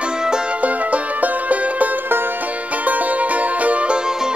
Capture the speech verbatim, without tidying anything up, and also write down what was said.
(no speech)